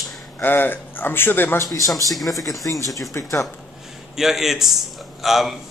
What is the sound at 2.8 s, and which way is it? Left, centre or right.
Speech, left.